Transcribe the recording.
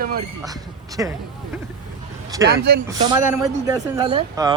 आमचं समाधानमध्ये दर्शन झालं.